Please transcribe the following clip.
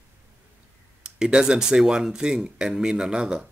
It doesn't say one thing and mean another.